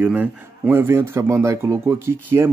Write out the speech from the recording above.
Né? Um evento que a Bandai colocou aqui que é